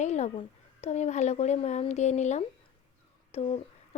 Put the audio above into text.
লবণ। তো আমি ভালো করে ময়াম দিয়ে নিলাম। তো।